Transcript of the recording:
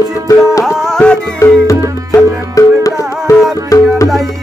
پہاڑی، تھلے مرغابیاں لائی۔